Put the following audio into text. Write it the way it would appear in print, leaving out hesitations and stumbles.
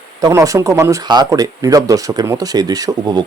তখন অসংখ্য মানুষ হা করে নীরব দর্শকের মতো সেই দৃশ্য উপভোগ।